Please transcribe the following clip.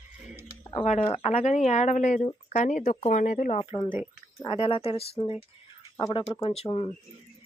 వాడు అలాగని ఏడవలేదు, కానీ దుఃఖం అనేది లోపల ఉంది. అది ఎలా తెలుస్తుంది? అప్పుడప్పుడు కొంచెం.